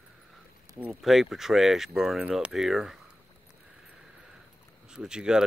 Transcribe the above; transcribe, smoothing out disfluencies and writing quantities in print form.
A little paper trash burning up here. That's what you got